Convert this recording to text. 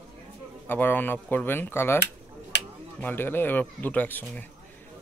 আবার on of করবেন colour, multi colour. এবার দুটো একসঙ্গে।